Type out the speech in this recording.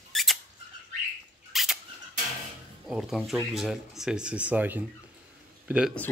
Ortam çok güzel. Sessiz, sakin. Bir de